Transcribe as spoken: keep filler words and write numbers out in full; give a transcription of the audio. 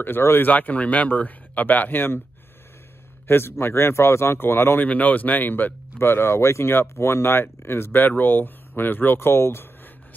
As early as I can remember about him, his my grandfather's uncle, and I don't even know his name, but, but uh, waking up one night in his bedroll when it was real cold,